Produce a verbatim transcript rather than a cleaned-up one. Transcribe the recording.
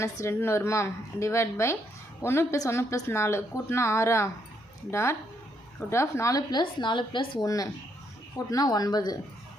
Minus ரெண்டுன்னு வருமா? Divide by ஒன்று ப்ளஸ் ஒன்று ப்ளஸ் நாலு கூட்டினா ஆறா? Dot root of நாலு ப்ளஸ் நாலு ப்ளஸ் ஒன்று கூட்டினா ஒன்பது.